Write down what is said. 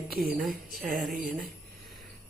Ini, seri ini.